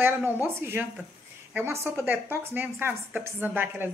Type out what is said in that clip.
Ela no almoço e janta. É uma sopa detox mesmo, sabe? Você tá precisando dar aquela